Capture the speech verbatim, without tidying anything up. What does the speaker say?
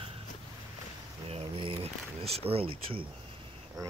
You know what I mean? And it's early too. Early.